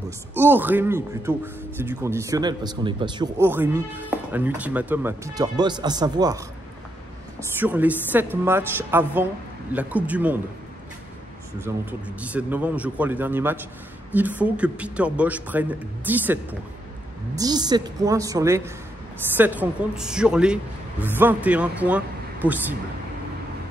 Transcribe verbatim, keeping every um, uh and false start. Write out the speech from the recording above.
Bosz aurait mis plutôt, c'est du conditionnel parce qu'on n'est pas sûr, aurait mis un ultimatum à Peter Bosz, à savoir sur les sept matchs avant la Coupe du Monde, c'est aux alentours du dix-sept novembre, je crois, les derniers matchs, il faut que Peter Bosz prenne dix-sept points. dix-sept points sur les sept rencontres, sur les vingt et un points possibles.